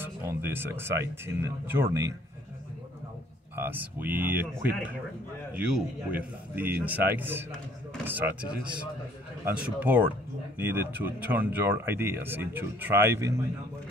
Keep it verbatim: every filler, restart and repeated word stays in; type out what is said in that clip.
On this exciting journey as we equip you with the insights, strategies, and support needed to turn your ideas into thriving.